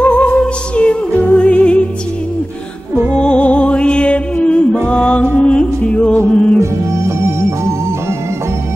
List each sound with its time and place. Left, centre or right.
0.0 s music: left
3.2 s music: centre
6.6 s music: right